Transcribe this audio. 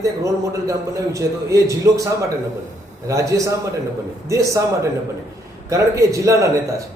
એક role model ગામ બનાવ્યું છે, તો એ જિલ્લો શા માટે ન બને, રાજ્ય શા માટે ન બને, દેશ શા માટે ન બને? કારણ કે એ જિલ્લાના નેતા છે.